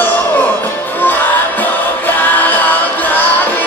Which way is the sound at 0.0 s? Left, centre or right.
Left.